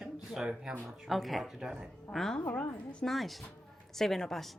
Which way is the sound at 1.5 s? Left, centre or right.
Centre.